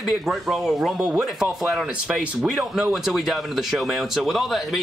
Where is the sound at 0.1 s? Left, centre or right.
Centre.